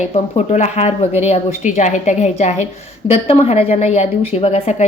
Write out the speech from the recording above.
पण फोटोला हार वगैरे या गोष्टी ज्या आहेत त्या घ्यायच्या आहेत. दत्त महाराजांना या दिवशी बघा सकाळी.